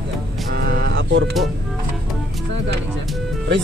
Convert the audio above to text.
Apor po. Saan galing, sir?